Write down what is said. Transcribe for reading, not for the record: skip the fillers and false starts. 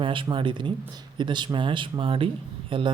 Smash ಮಾಡಿದ್ದೀನಿ. ಇದನ್ನು smash ಮಾಡಿ ಎಲ್ಲ.